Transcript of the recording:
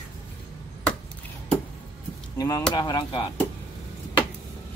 15 berangkat.